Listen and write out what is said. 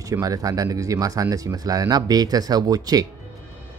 ማለት አንዳንድ ጊዜ ማሳነስ ይመስላል እና ቤተሰቦቼ።